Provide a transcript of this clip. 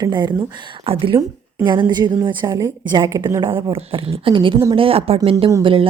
ഉണ്ടായിരുന്നു. അതിലും ഞാനെന്ത് ചെയ്തു എന്ന് വെച്ചാൽ ജാക്കറ്റൊന്നും ഇടാതെ പുറത്തിറങ്ങി. അങ്ങനെ ഇത് നമ്മുടെ അപ്പാർട്ട്മെൻറ്റിന്റെ മുമ്പിലുള്ള